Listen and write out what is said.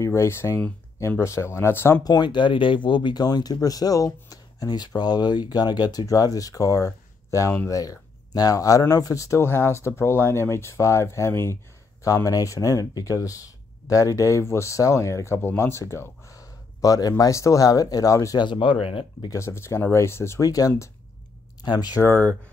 Racing in Brazil. And at some point, Daddy Dave will be going to Brazil, and he's probably going to get to drive this car down there. Now, I don't know if it still has the Proline MH5 Hemi combination in it, because Daddy Dave was selling it a couple of months ago. But it might still have it. It obviously has a motor in it, because if it's going to race this weekend, I'm sure